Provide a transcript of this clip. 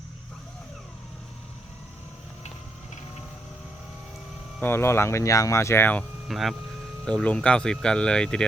ก็ล้อหลังเป็นยางมาแชลนะครับเติมลม 90 กันเลยทีเดียว